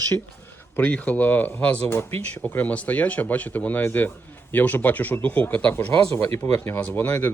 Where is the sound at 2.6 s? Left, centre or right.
Left.